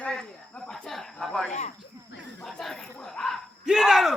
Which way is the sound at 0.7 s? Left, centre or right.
Centre.